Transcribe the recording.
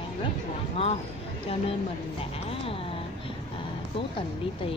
Rất là ngon, cho nên mình đã cố tình đi tìm.